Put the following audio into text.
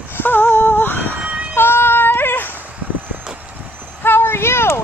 Oh, hi! How are you?